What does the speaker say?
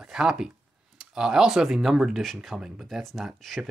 a copy. I also have the numbered edition coming, but that's not shipping.